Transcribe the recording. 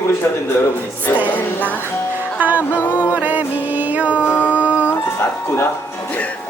부르셔야 됩니다, 여러분이. Stella amore mio. 낮구나. 오케이.